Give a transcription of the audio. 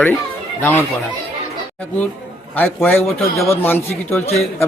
বাড়ি? ডাঙরপাড়া। ঠাকুর আজ কয়েক বছর যাবৎ মানসিকই চলছে।